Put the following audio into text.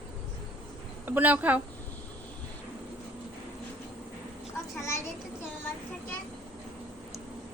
আব্বু নাও খাও। ও স্যালাডে তো চিংড়ি মাছ থাকে।